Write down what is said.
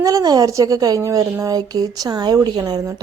ഇന്നലെ നേർച്ചയൊക്കെ കഴിഞ്ഞ് വരുന്ന വഴിക്ക് ചായ കുടിക്കണമായിരുന്നു.